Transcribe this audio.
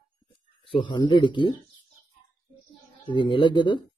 So 100కి ఇది నెలకు కదా.